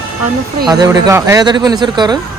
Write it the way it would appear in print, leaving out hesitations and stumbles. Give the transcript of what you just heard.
അതെവിടെ? ഏതടി പൊന്നിസ് എടുക്കാറ്?